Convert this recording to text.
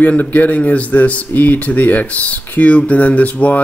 We end up getting is this e to the x cubed, and then this y